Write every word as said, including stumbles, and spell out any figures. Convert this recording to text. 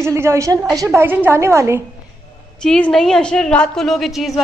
जल्दी जाओ ईशान। अशर भाईजान जाने वाले, चीज़ नहीं है अशर, रात को लोगे चीज़।